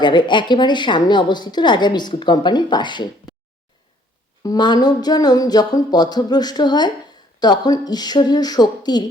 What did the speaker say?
যাবে, একেবারে সামনে অবস্থিত রাজা বিস্কুট কোম্পানির পাশে। মানব জনম যখন পথভ্রষ্ট হয় তখন ঈশ্বরীয় শক্তির।